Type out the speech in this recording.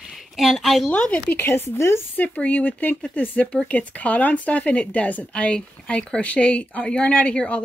And I love it because this zipper, you would think that the zipper gets caught on stuff, and it doesn't. I crochet yarn out of here all the